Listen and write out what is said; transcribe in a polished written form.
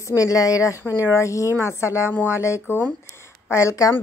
বিসমিল্লাহির রহমানির রহিম। আসসালামু আলাইকুম। Welcome.